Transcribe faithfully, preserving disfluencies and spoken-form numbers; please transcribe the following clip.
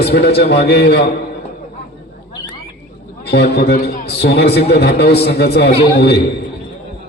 व्यासपीठाच्या मागे वाट पाहतात सोनार सिद्ध धाटाव संघाचा अजय मोरे.